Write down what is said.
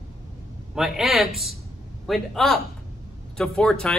My amps went up to 4 times.